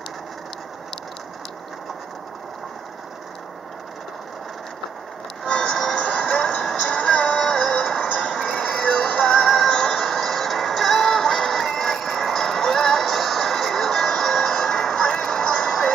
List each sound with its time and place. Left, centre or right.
5.5 s vehicle: centre
5.9 s vehicle: left
6.8 s music: left
7.4 s synthetic singing: centre
9.5 s music: centre